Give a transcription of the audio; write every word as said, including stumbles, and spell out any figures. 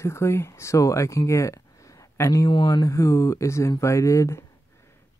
Basically, so I can get anyone who is invited.